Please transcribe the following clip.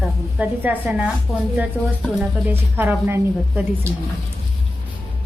आपण कधीच असं ना कोणत्याच वस्तू ना कधी अशी खराब नाही निघत, कधीच नाही.